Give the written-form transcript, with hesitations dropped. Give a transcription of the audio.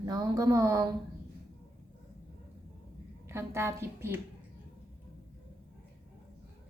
น้องก็มอง ทำตาผิบๆ